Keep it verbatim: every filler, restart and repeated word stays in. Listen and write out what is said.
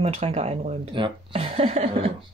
Man Schränke einräumt. Ja. Also.